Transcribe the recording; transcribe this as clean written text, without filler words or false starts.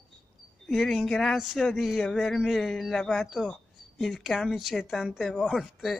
Vi ringrazio di avermi lavato il camice tante volte.